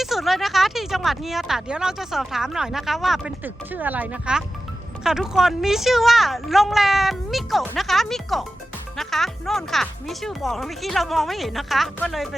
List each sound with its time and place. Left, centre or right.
0.0 s speech: centre